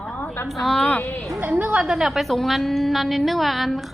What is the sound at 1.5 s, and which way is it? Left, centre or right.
Speech, right.